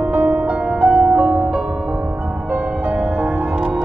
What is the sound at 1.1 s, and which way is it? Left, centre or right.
Music, right.